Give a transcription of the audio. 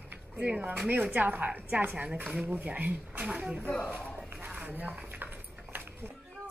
这个没有价牌、价钱的肯定不便宜。